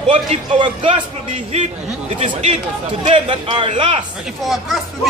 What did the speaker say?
But if our gospel be hid, it is hid to them that are lost. If our gospel